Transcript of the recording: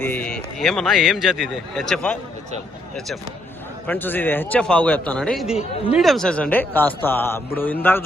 ఇది ఏమన్నా ఏం జాతి ఇది? HF? HF. Friends, ఇది హెచ్ఎఫ్ ఆవు చెప్తానండి. ఇది మీడియం సైజ్ అండి. కాస్త ఇప్పుడు ఇందాక.